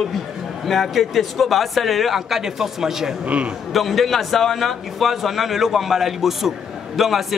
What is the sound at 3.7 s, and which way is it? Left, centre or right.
A man's voice, centre.